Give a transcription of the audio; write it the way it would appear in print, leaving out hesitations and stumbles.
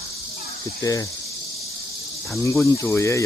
그때 단군조의